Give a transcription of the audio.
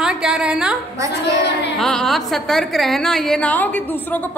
क्या रहना? हाँ, आप सतर्क रहना, ये ना हो कि दूसरों को।